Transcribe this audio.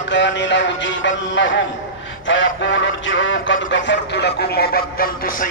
লাউজিবান্নাহুম ফায়াকুলু ইরজিউ কাদ গফারতু লাকুম ওয়া বাদদালতু।